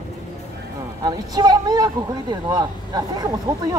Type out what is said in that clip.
うん、一番迷惑をかけてるのは、セフも相当今。